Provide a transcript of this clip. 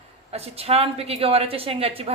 अशी छानपैकी गवाराच्या शेंगाची.